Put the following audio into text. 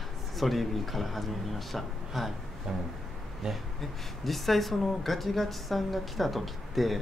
ソリビから始まりました。はい。うん。ね。実際そのガチガチさんが来た時って。